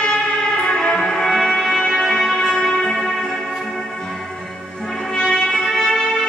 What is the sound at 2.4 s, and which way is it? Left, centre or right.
Music, centre.